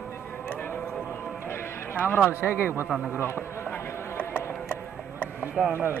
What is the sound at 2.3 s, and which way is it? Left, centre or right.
Speech, right.